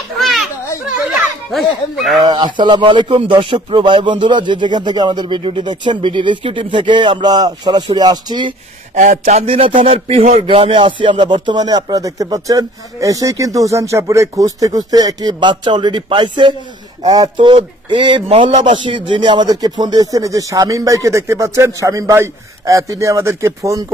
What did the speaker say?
আসসালামু আলাইকুম দর্শক প্রিয় ভাই বন্ধুরা, যে যেখান থেকে আমাদের ভিডিওটি দেখছেন, BD rescue team থেকে আমরা সরাসরি আসছি। চান্দিনা থানার পিহর গ্রামে আসি আমরা বর্তমানে। আপনারা দেখতে পাচ্ছেন এসেই কিন্তু হোসেন শাহপুরে খুঁজতে খুঁজতে একটি বাচ্চা অলরেডি পাইছে। তো এই মহল্লাবাসী যিনি আমাদেরকে ফোন দিয়েছেন, এই যে শামীম ভাইকে দেখতে পাচ্ছেন, শামীম ভাই তিনি আমাদেরকে ফোন।